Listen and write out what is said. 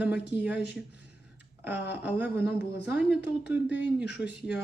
На макіяжі. Але вона була зайнята у той день, і щось я.